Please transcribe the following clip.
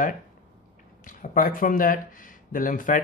Apart from that, the lymphatic